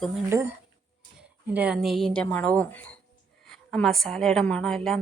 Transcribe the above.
ന്നുണ്ട്. അതിന്റെ നെയ്യിന്റെ മണവും ആ മസാലയുടെ മണവും എല്ലാം.